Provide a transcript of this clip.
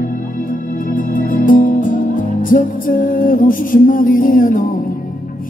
Docteur, un jour je marierai un ange.